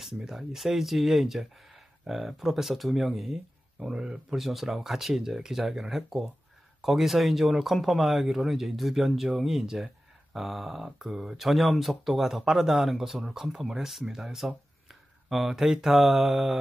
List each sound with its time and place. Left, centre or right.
0.0 s speech: centre